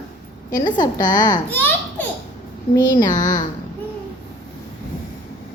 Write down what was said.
என்ன சாப்பிட்ட? மீனா?